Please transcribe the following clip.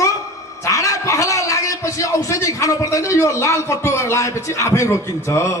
झाडा पखाला लागेपछि औषधि खानु पर्दैन, यो लाल कट्टो लगाएपछि आफै रोकिन्छ।